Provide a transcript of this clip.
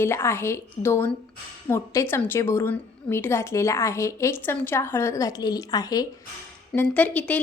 आहे. 2 मोठे चमचे भरून मीठ घातलेलं आहे. 1 चमचा हळद घातलेली आहे. नंतर इथे.